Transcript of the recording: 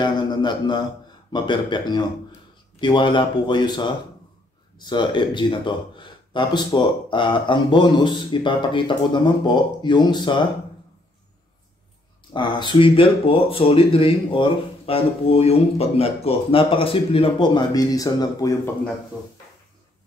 Na nut na ma-perfect nyo. Tiwala po kayo sa FG na to. Tapos po, ang bonus, ipapakita ko naman po yung sa swivel po, solid ring, or paano po yung pag-nut ko. Napakasimple lang po, mabilisan lang po yung pag-nut ko.